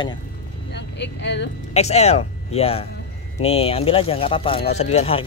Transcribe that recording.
Yang XL. XL. Ya. Nih, ambil aja, nggak apa-apa, nggak usah dilihat harga.